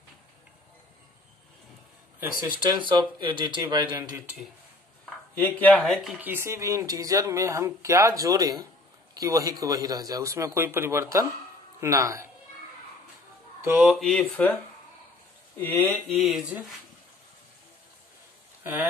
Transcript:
Existence of additive identity, ये क्या है कि किसी भी इंटीजर में हम क्या जोड़ें कि वही के वही रह जाए, उसमें कोई परिवर्तन ना आए। तो if a is